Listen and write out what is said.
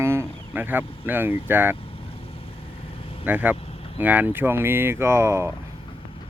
นะครับ เนื่องจาก นะครับ งานช่วงนี้ก็